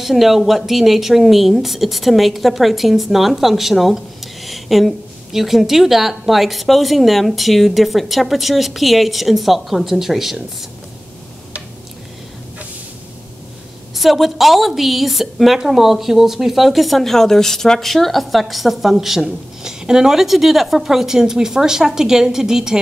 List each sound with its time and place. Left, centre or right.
0.0 s speech: centre
13.9 s speech: centre